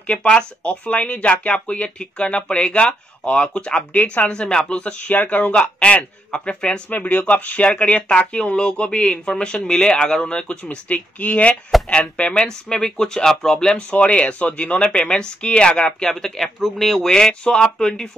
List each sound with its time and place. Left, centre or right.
0.0 s speech: left
4.3 s speech: centre
5.1 s speech: left
6.9 s speech: left; by 17.1 s centre
17.1 s speech: centre